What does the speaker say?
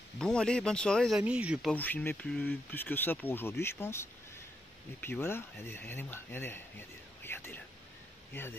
Bon allez, bonne soirée les amis, je vais pas vous filmer plus que ça pour aujourd'hui je pense. Et puis voilà, regardez, regardez-moi, regardez, regardez, regardez-le, regardez.